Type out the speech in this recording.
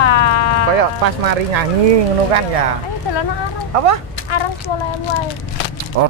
Kayak pas mari nyanyi ngono kan ya. Ayo dolan arang. Apa? Arang 10.000 ae. Oh.